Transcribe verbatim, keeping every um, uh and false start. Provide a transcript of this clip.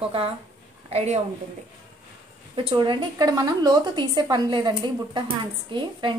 ఒక ఐడియా ఉంటుంది. ఇప్పుడు చూడండి, ఇక్కడ మనం లోతు తీసే పని లేదండి బుట్ట హ్యాండ్స్కి. ఫ్రంట్.